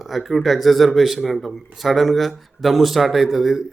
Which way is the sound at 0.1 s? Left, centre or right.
Centre.